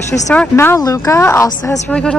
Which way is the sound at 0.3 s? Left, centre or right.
Centre.